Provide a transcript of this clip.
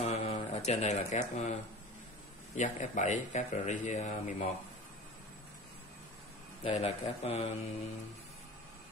Ở trên đây là cáp jack F7, cáp RJ11. Đây là cáp.